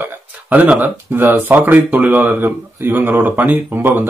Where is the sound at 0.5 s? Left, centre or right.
Right.